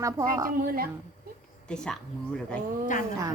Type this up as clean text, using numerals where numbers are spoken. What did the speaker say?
นะพ่อ ได้จังมือแล้ว แต่สามมื้อแล้วได้ จันทร์